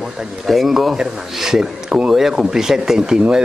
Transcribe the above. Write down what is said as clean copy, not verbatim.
Voy a cumplir 79.